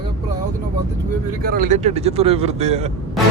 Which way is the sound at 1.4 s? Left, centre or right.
Right.